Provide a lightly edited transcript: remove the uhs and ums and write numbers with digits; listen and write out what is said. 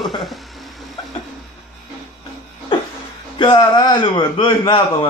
Caralho, mano. Dois Nappa, mano.